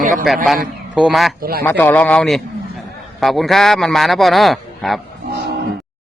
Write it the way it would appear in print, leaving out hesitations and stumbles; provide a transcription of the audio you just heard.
กับ 8,000 โทรมา มาต่อรองเอานี่ ขอบคุณครับ มันมานะป้อเนอะ ครับ